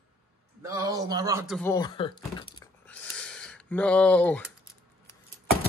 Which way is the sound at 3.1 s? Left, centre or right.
Centre.